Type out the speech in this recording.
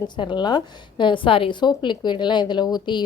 எல்லாம், sorry, soap லிக்விடெல்லாம் இதில் ஊற்றி.